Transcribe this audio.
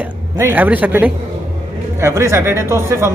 नहीं, every Saturday? Every Saturday तो सिर्फ हम।